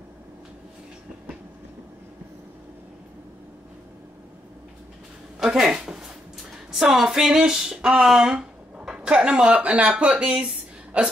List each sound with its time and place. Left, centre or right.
5.4 s speech: centre